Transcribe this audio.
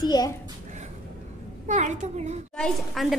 है। तो बड़ा। गाइस अंदर।